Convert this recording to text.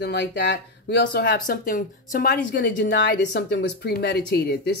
Like that. We also have something, somebody's going to deny that something was premeditated. This